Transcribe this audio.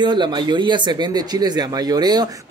La mayoría se vende chiles de amayoreo.